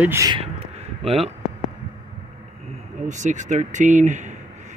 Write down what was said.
Well, 0613.